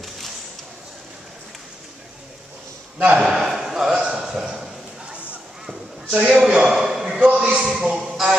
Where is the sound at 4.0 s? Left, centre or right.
Centre.